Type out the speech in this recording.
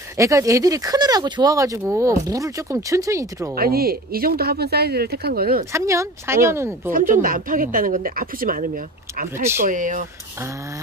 애들이 크느라고 좋아가지고 물을 조금 천천히 들어. 아니, 이 정도 화분 사이즈를 택한 거는 3년? 4년은 뭐 3정도 안 파겠다는 건데 아프지 않으면 안 팔 거예요. 아.